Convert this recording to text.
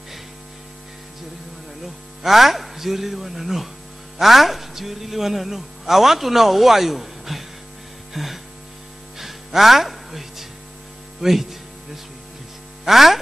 Do you really want to know? Huh? Do you really want to know? Huh? Do you really want to know? I want to know, who are you? Huh? Wait. Wait. Just wait, please. Huh?